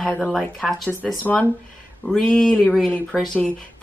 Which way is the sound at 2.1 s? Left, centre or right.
Centre.